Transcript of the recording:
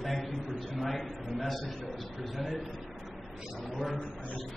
Thank you for tonight, for the message that was presented. Lord, I just